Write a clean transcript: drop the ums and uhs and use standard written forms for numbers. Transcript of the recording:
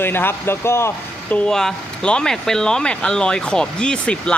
ยนะครับ แล้วก็ตัวล้อแม็กเป็นล้อแม็กอลลอยขอบ 20 ล